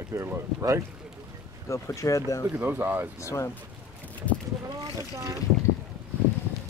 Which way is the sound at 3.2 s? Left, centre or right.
Left.